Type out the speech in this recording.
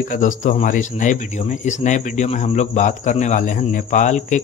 का दोस्तों हमारे इस नए वीडियो में हम लोग बात करने वाले हैं नेपाल के।